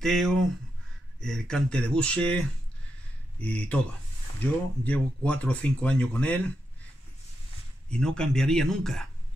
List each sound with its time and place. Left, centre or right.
0.0 s speech: centre
7.9 s speech: centre